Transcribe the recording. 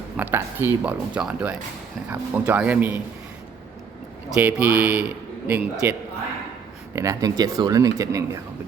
มาตัดที่บอร์ดวงจรด้วยนะครับ วงจรก็มี JP 17เดี๋ยวนะ170และ171เดี๋ยวผมไป